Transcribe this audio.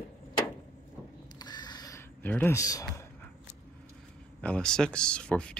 There it is. LS6, 450.